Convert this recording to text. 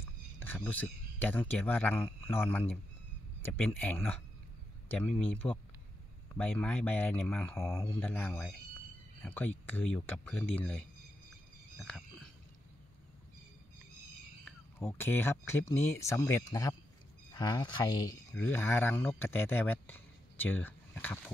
นะครับรู้สึกจะสังเกตว่ารังนอนมันจะเป็นแอ่งเนาะ จะไม่มีพวก ใบไม้ใบอะไรเนี่ยมาห่อหุ้มด้านล่างไว้ นะก็คืออยู่กับพื้นดินเลย นะครับ โอเคครับคลิปนี้สำเร็จนะครับ หาไข่หรือหารังนกกระแตแต้แวด เจอนะครับผม